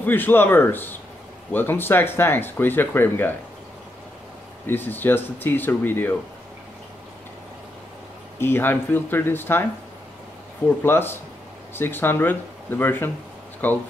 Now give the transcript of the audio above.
Fish lovers! Welcome to Zach's Tanks, Crazy Aquarium Guy. This is just a teaser video. Eheim filter this time, 4 Plus, 600, the version. It's called.